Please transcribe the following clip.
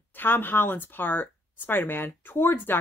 Tom Holland's part, Spider-Man, towards Dr.